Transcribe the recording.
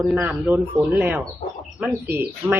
นน้ำโดนฝนแล้ว มันสิไหม้